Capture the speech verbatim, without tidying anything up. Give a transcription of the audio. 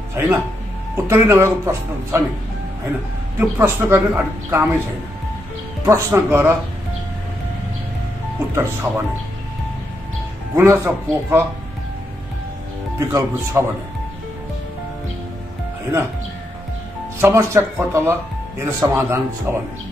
छैन, उत्तरै नभएको प्रश्न छ नि, होइन? त्यो प्रश्न गर्ने अलिक कामै छैन। प्रश्न गर, उत्तर छ भने, गुनासो पोख, विकल्प छ भने, होइन? समस्या खोतल, हेर समाधान छ भने।